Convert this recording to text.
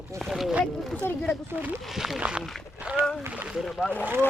కూర్చోరి గిడ కూర్చోరి. బాబు.